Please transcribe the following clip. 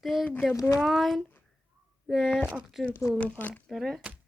De Bruyne ve Aktürkoğlu kartları.